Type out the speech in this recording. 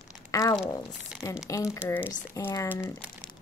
Owls and anchors and